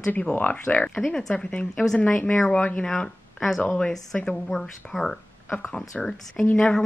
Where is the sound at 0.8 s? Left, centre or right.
Left.